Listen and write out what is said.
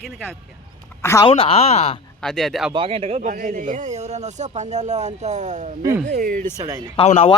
అవునా? అదే అదే, బాగా ఏంటి కదా గొప్ప సైజులో. ఎవరైనా వస్తే పందాలు అంతా మేపి ఈడుస్తాడు ఆయన. అవునా?